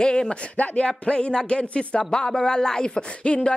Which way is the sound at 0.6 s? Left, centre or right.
Left.